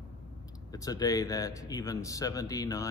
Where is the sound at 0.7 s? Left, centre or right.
Centre.